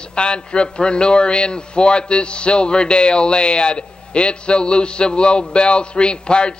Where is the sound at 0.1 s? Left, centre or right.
Left.